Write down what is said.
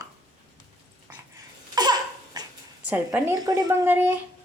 ಸ್ವಲ್ಪ ನೀರು ಕುಡಿ ಬಂಗಾರಿ.